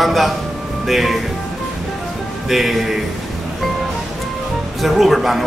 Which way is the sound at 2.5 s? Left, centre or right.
Centre.